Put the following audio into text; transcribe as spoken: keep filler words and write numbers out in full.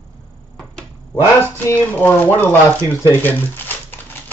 Last team, or one of the last teams taken.